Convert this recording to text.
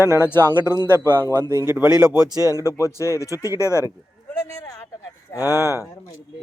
நினச்சோம் அங்கிட்டு இருந்து இப்போ அங்கே வந்து இங்கிட்டு வெளியில் போச்சு, அங்கிட்டு போச்சு, இது சுற்றிக்கிட்டே தான் இருக்குது. இவ்வளோ நேரம் ஆட்டம் காட்டுச்சா? ஆ.